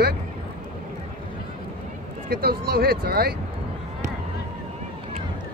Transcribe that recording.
Good? Let's get those low hits, all right?